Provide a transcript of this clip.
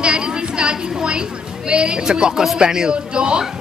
That is the starting point where It's a cocker spaniel. Dog.